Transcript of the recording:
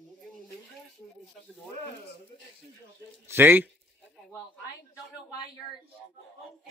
See? Okay, well, I don't know why you're.